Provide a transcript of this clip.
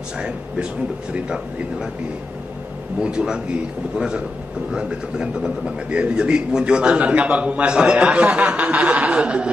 Saya besoknya bercerita ini lagi, muncul lagi. Kebetulan saya dekat dengan teman-teman media ini, jadi muncul Mantan Kabag Humas lah ya. Muncul.